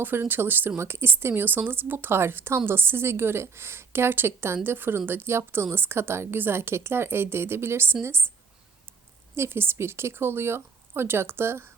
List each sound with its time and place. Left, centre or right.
0.0 s a woman's voice: right